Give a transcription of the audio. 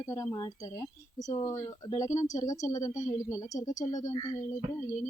ಥರ ಮಾಡ್ತಾರೆ. ಸೊ ಬೆಳಗ್ಗೆ ನಾನು ಚರಗ ಚೆಲ್ಲೋದು ಅಂತ ಹೇಳಿದ್ನಲ್ಲ, ಚರಗ ಚೆಲ್ಲೋದು ಅಂತ ಹೇಳಿದರೆ ಏನೇ.